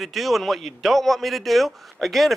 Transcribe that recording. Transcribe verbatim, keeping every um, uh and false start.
To do and what you don't want me to do. Again,